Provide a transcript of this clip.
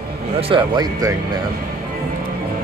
That's that light thing, man.